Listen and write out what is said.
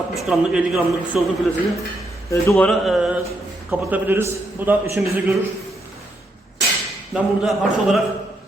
60 gramlık, 50 gramlık bir soğutma filesini duvara kapatabiliriz. Bu da işimizi görür. Ben burada harç olarak